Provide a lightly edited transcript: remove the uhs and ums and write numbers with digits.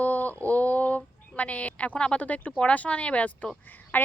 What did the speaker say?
ও মানে এখন আপাতত একটু পড়াশোনা নিয়ে ব্যস্ত। আর।